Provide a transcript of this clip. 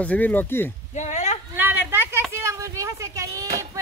Recibirlo aquí. ¿De veras? La verdad que sí, don Will, fíjese que ahí pues.